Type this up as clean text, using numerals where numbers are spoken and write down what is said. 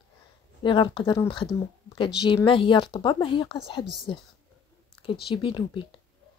اللي غنقدروا نخدموا. كتجي ما هي رطبه ما هي قاصحة بزاف، كتجي بين وبين.